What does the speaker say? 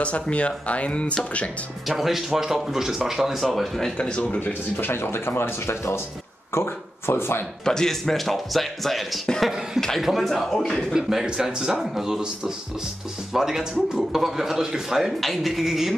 Das hat mir ein Sub geschenkt. Ich habe auch nicht vorher Staub gewischt, es war erstaunlich sauber. Ich bin eigentlich gar nicht so unglücklich. Das sieht wahrscheinlich auch in der Kamera nicht so schlecht aus. Guck, voll fein. Bei dir ist mehr Staub, sei ehrlich. Kein Kommentar, okay. Mehr gibt's gar nicht zu sagen. Also das war die ganze Roomtour. Aber hat euch gefallen? Einblicke gegeben.